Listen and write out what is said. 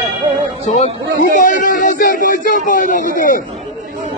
Bu bayraq Azərbaycan bayrağıdır.